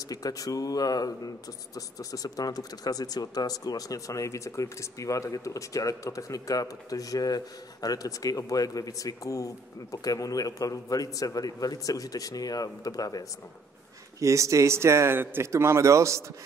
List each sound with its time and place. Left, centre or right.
0.1 s speech: left
14.2 s speech: right